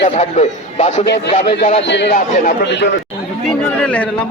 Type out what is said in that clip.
থাকবে। বাসুদেব গ্রামে যারা ছেলেরা আছেন, আপনাদের জন্য।